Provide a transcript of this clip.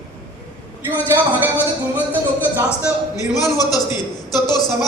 किंवा ज्या भागामध्ये गुणवंत लोक जास्त निर्माण होत असतील तर तो समाज.